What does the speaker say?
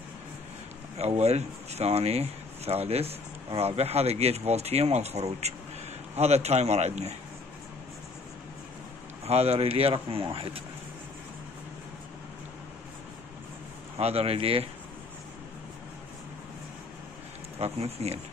أول، ثاني، ثالث، رابع. هذا gauge فولتية مال الخروج. هذا timer عندنا. هذا relay رقم 1، هذا relay رقم 2.